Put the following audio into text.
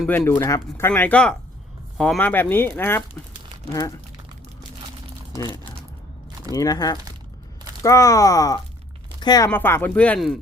พื่อนๆดูนะครับ ข้างในก็ ห่อมาแบบนี้นะครับ นะฮะ นี่ อย่างนี้นะฮะ ก็ แค่เอามาฝากเพื่อนๆ